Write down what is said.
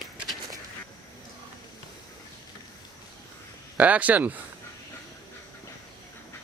Action.